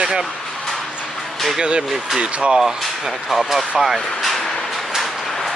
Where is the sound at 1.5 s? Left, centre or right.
Right.